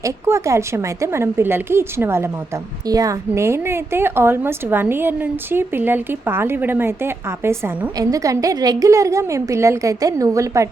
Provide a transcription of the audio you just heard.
ఎక్కువ కాల్షియం అయితే మనం పిల్లలకి ఇచ్చిన వాళ్ళం అవుతాం. యా, నేనైతే ఆల్మోస్ట్ 1 ఇయర్ నుంచి పిల్లలకి పాలు ఇవ్వడం అయితే ఆపేశాను. ఎందుకంటే రెగ్యులర్గా మేము పిల్లలకైతే నువ్వుల పట్టు.